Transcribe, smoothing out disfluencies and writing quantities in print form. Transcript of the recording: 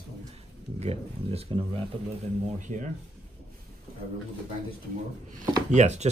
Good. I'm just going to wrap a little bit more here. I remove the bandage tomorrow? Yes, just.